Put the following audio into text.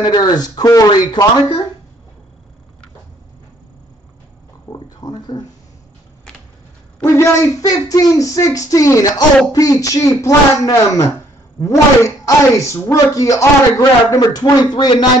Senators, Corey Conacher. Corey Conacher. We've got a 15-16 OPC Platinum White Ice Rookie Autograph, number 23 of